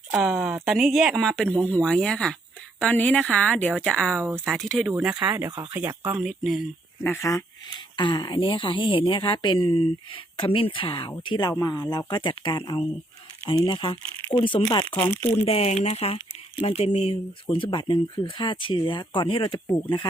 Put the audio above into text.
ตอนนี้แยกออกมาเป็นหัวหัวๆเงี้ยค่ะ ตอนนี้นะคะ เดี๋ยวจะเอาสาธิตให้ดูนะคะ เดี๋ยวขอขยับกล้องนิดนึงนะคะ อันนี้ค่ะให้เห็นเนี่ยนะคะเป็นขมิ้นขาวที่เรามาเราก็จัดการเอา อันนี้นะคะ คุณสมบัติของปูนแดงนะคะ มันจะมีคุณสมบัติหนึ่งคือฆ่าเชื้อก่อนที่เราจะปลูกนะคะ